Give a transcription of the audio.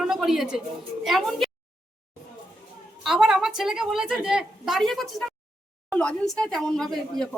করিয়েছে। এমনকি আবার আমার ছেলেকে বলেছে যে দাঁড়িয়ে করছিস না, লজেন্সটাই তেমন ভাবে ইয়ে কর।